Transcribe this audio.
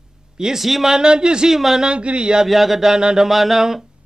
Pacchimānaṃ pacchimānaṃ kiriyābyākatānaṃ dhammānaṃ